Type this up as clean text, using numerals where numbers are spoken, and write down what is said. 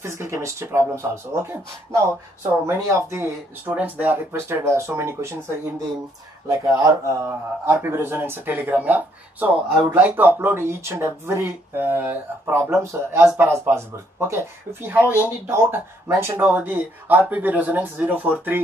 Physical chemistry problems also. Okay, now so many of the students, they are requested so many questions in the like RPB Resonance Telegram app. So I would like to upload each and every problems as far as possible. Okay, if you have any doubt, mentioned over the RPB Resonance 043.